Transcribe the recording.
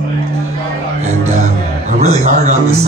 And we're really hard on this.